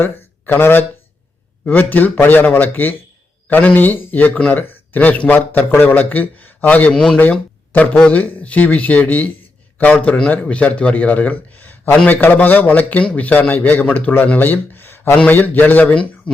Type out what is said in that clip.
கனராஜ் விபத்தில் பலியான வழக்கு, கணினி இயக்குனர் தினேஷ்குமார் தற்கொலை வழக்கு ஆகிய மூன்றையும் தற்போது சிபிசிஐடி காவல்துறையினர் விசாரித்து வருகிறார்கள். அண்மை காலமாக வழக்கின் விசாரணை வேகமெடுத்துள்ள நிலையில் அண்மையில் ஜெயலலிதாவின்